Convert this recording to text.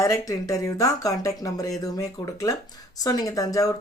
Direct interview தான். Contact number எதுவுமே கொடுக்கல. ஸோ நீங்கள் தஞ்சாவூர்.